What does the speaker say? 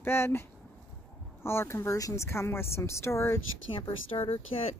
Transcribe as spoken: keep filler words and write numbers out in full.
Bed. All our conversions come with some storage, camper starter kit.